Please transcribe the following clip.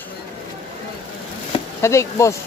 Sadik, boss.